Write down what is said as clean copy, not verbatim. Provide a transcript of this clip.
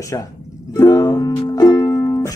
Siya. Down, up.